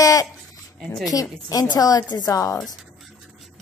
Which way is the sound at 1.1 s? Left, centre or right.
Left.